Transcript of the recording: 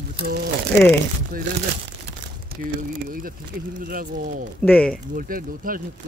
네. 이런데 지금 여기다 듣기 힘들라고. 네. 6월달에 노탈.